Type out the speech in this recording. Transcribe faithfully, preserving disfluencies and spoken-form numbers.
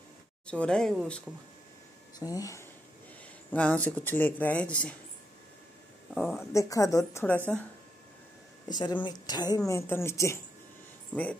सो रहा है वो, उसको गांव से कुछ लेकर आए जैसे, और देखा दो थोड़ा सा। ये सारे मिठाई मैं तो नीचे बैठ।